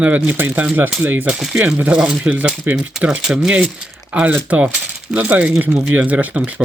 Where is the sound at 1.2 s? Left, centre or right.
Centre.